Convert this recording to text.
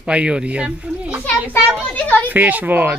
सफाई हो रही है, फेस वॉश।